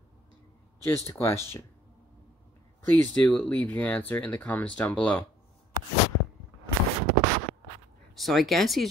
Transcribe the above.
Just a question. Please do leave your answer in the comments down below. So I guess he's